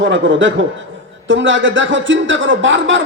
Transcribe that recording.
করো, দেখো, তোমরা আগে দেখো, চিন্তা করো, বারবার।